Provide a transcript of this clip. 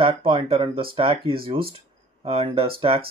Stack pointer and the stack is used, and stack.